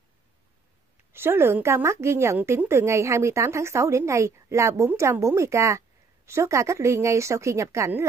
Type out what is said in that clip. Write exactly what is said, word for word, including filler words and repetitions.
Số lượng ca mắc ghi nhận tính từ ngày hai mươi tám tháng sáu đến nay là bốn trăm bốn mươi ca. Số ca cách ly ngay sau khi nhập cảnh.